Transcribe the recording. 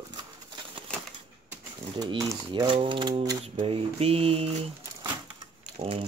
The Easy O's, baby. Boom.